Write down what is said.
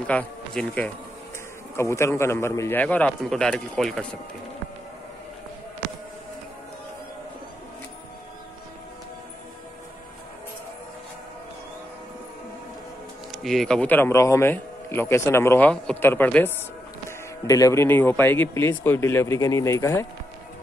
का जिनके कबूतर उनका नंबर मिल जाएगा और आप उनको डायरेक्टली कॉल कर सकते हैं। ये कबूतर अमरोहा में, लोकेशन अमरोहा, उत्तर प्रदेश। डिलीवरी नहीं हो पाएगी, प्लीज़ कोई डिलीवरी के नहीं कहे।